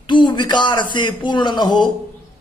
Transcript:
तू विकार से पूर्ण न हो।